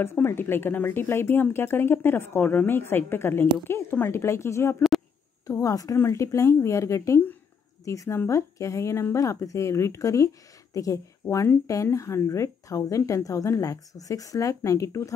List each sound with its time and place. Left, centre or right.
0.0 s speech: left